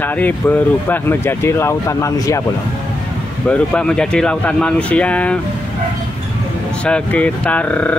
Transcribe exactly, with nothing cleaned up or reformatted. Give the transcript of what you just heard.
Sari berubah menjadi lautan manusia, bolo. Berubah menjadi lautan manusia sekitar.